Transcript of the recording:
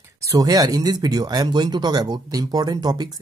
So here in this video, I am going to talk about the important topics.